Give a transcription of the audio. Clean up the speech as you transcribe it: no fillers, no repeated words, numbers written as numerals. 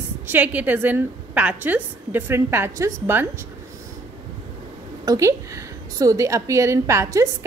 Check it is in patches, different patches, bunch. Okay, so they appear in patches.